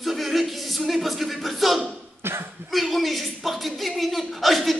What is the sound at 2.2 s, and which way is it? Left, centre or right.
Cough, right.